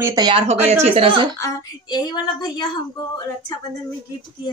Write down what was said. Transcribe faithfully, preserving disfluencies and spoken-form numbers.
ये तैयार हो गई अच्छी तरह से। यही वाला भैया हमको रक्षाबंधन में गिफ्ट किया।